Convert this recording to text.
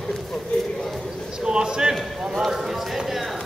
Let's go, Austin.